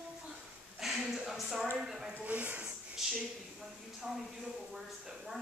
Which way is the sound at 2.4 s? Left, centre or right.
Right.